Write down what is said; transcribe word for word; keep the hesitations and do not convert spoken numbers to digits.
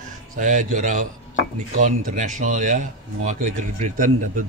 Saya juara Nikon International ya, mewakili Great Britain, dapat.